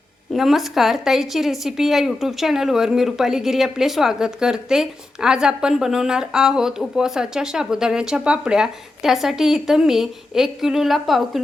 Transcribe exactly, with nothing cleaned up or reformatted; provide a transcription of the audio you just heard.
नमस्कार, ताईची रेसिपी या यूट्यूब चॅनलवर मी रुपाली गिरी आपले स्वागत करते. आज आपण बनवणार आहोत उपवासाच्या साबुदाण्याच्या पापड्या. त्यासाठी इथं मी एक किलोला पाव किलो.